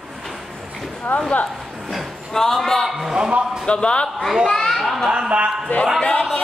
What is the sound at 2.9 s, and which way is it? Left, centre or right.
Speech, centre.